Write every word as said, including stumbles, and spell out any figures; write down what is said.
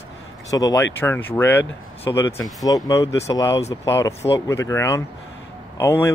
So the light turns red so that it's in float mode. This allows the plow to float with the ground. Only